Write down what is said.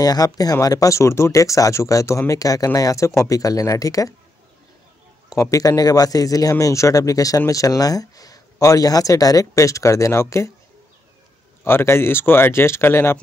यहाँ पे हमारे पास उर्दू टेक्स्ट आ चुका है, तो हमें क्या करना है, यहाँ से कॉपी कर लेना है, ठीक है। कॉपी करने के बाद से इजीली हमें इनशॉट एप्लीकेशन में चलना है और यहाँ से डायरेक्ट पेस्ट कर देना, ओके। और गाइस इसको एडजस्ट कर लेना।